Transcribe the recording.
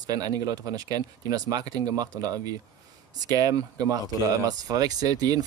Das werden einige Leute von euch kennen, die haben das Marketing gemacht und da irgendwie Scam gemacht oder irgendwas verwechselt.